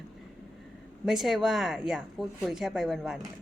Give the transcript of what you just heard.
ไม่ใช่ว่าอยากพูดคุยแค่ไปวันๆ